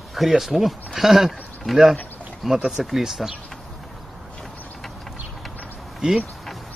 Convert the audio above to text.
Креслу для мотоциклиста. И